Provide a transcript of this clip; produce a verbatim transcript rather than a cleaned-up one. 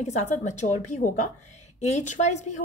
के साथ साथ मच्योर भी होगा, एज वाइज भी।